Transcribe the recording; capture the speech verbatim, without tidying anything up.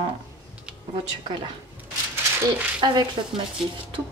Votre chocolat. Et avec l'autre motif tout.